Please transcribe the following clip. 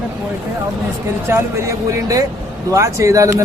പോയിട്ട് അവിടെ നിസ്കരിച്ചാലും വലിയ കൂലിയുണ്ട്, ദുആ ചെയ്താലും.